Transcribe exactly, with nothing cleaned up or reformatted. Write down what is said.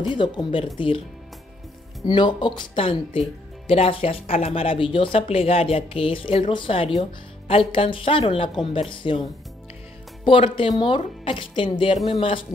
Podido convertir. No obstante, gracias a la maravillosa plegaria que es el rosario, alcanzaron la conversión. Por temor a extenderme más.